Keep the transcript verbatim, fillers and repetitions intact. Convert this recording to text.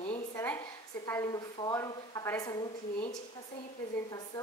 Né? Você tá ali no fórum, aparece algum cliente que tá sem representação.